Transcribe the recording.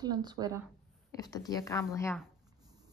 Sweater efter diagrammet her.